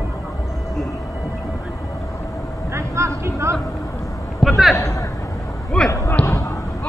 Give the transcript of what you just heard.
Mooi.